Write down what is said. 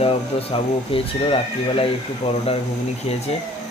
তো সাবু খেয়েছিল, রাত্রিবেলায় একটু পরোটার ঘুগনি খেয়েছে।